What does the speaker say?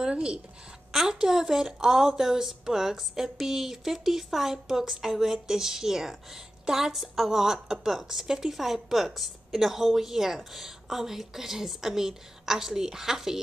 To read. After I read all those books, it'd be 55 books I read this year. That's a lot of books. 55 books in a whole year. Oh my goodness. I mean, actually half a year.